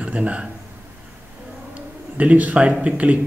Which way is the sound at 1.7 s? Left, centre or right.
Right.